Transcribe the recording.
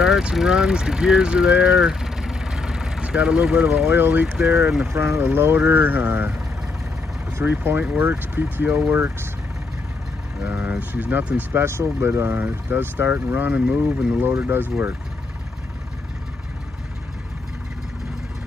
Starts and runs, the gears are there. It's got a little bit of an oil leak there in the front of the loader. The 3-point works, PTO works. She's nothing special, but it does start and run and move, and the loader does work.